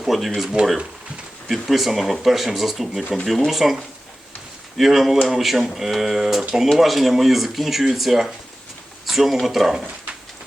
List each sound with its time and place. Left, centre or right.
0.0 s speech: centre
0.6 s speech: right
1.5 s speech: centre
4.8 s speech: centre